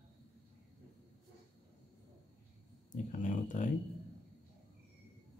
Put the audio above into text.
এখানেও তাই।